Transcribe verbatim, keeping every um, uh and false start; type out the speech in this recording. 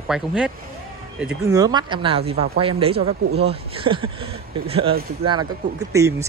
Quay không hết. Để thì cứ ngứa mắt em nào thì vào quay em đấy cho các cụ thôi. Thực, thực ra là các cụ cứ tìm.